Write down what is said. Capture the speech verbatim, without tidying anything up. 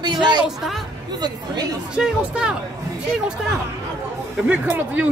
She ain't gonna stop. You was looking for me. She ain't gonna stop. She ain't gonna stop. If nigga come up to you,